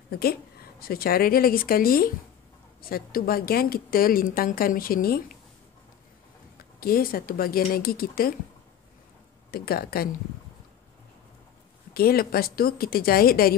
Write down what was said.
Okey, so cara dia lagi sekali. Satu bahagian kita lintangkan macam ni. Okey, satu bahagian lagi kita tegakkan. Okey, lepas tu kita jahit dari